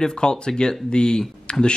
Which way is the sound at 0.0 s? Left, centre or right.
Centre.